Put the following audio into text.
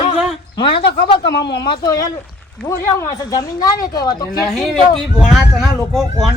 મને તો ખબર કે મારા મોંમાં તો યાર બોલ્યા હું જમીન ના વેચાય તો નહીં વેચી ભોણા, તના લોકો કોણ.